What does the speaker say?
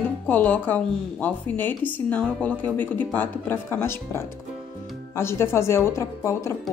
Coloca um alfinete, se não eu coloquei o bico de pato para ficar mais prático. A gente vai fazer a outra ponta.